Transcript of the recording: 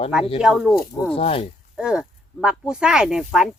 ฝันเกี่ยวลูก ลูกชาย เออ บักผู้ชายเนี่ยฝัน